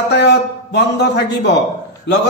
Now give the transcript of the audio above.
যাতায়াত বন্ধ থাকিব। লগত।